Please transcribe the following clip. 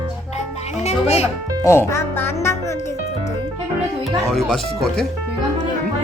너가 해봐. 어. 나 만나거든. 해볼래, 도희가? 아, 이거 맛있을 것 같아? 도희가 한번 해볼 거야?